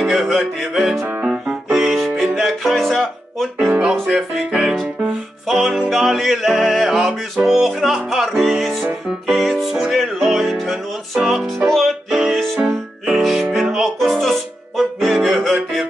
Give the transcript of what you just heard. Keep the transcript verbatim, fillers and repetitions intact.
Gehört die Welt. Ich bin der Kaiser und ich brauch sehr viel Geld. Von Galiläa bis hoch nach Paris, geht zu den Leuten und sagt nur dies: Ich bin Augustus und mir gehört die